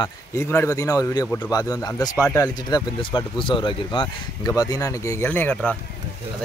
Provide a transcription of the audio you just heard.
இதுக்கு முன்னாடி பார்த்தீங்கன்னா ஒரு வீடியோ போட்டிருப்போம். அது வந்து அந்த ஸ்பாட்டை அழிச்சிட்டு தான் இப்போ இந்த ஸ்பாட்டு புதுசாக உருவாக்கியிருக்கோம். இங்கே பார்த்தீங்கன்னா இன்றைக்கி இளநியை காட்டுறா.